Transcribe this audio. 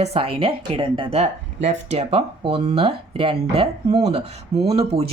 Sign ഇടേണ്ടത്. Left. അപ്പം 1 2 3, 3 0.